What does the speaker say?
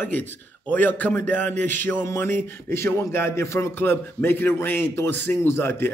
Nuggets. All y'all coming down there showing money. They show one guy there from the club making it rain, throwing singles out there.